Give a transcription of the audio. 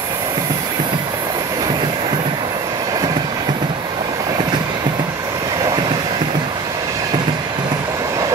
(no speech)